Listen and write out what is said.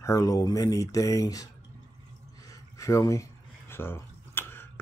Her little mini things. Feel me? So.